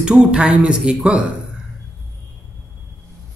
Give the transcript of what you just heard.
Two time is equal.